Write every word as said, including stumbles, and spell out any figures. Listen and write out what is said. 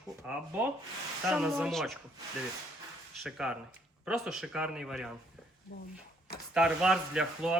Або та на замочку. Дивіться, шикарний. Просто шикарний варіант. Star Wars для хлопців.